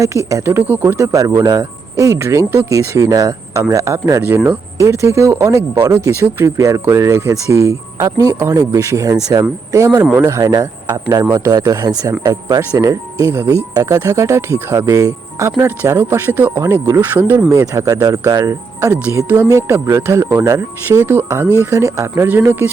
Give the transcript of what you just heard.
কি এতটুকু করতে পারবো না? এই ড্রিঙ্ক তো কিছুই না, আমরা আপনার জন্য এর থেকেও অনেক বড় কিছু প্রিপেয়ার করে রেখেছি। আপনি অনেক বেশি হ্যান্ডসাম, তাই আমার মনে হয় না আপনার মতো এত হ্যান্ডসাম এক পার্সনের এভাবেই একা থাকাটা ঠিক হবে। আপনার চারপাশে তো অনেকগুলো সুন্দর মেয়ে থাকা দরকার। আর যেহেতু আমি একটা ব্রোথাল ওনার, সেহেতু আমি এখানে আপনার জন্য কিছু